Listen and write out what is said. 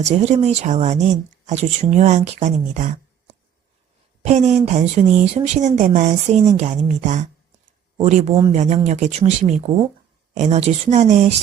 흐름을 좌우하는 아주 중요한 기관입니다. 폐는 단순히 숨 쉬는 데만 쓰이는 게 아닙니다. 우리 몸 면역력의 중심이고 에너지 순환의